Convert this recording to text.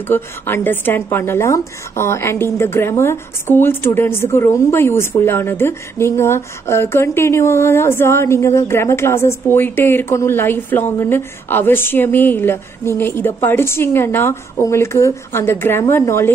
Understand பண்ணலாம். And இந்த grammar school ஸ்டூடெண்ட்ஸுக்கு ரொம்ப யூஸ்ஃபுல்லானது. நீங்கள் கண்டினியூஸாக நீங்கள் கிராமர் கிளாஸஸ் போயிட்டே இருக்கணும் லைஃப் லாங்னு அவசியமே இல்லை. நீங்கள் இதை படிச்சீங்கன்னா உங்களுக்கு அந்த கிராமர் நாலேஜ்.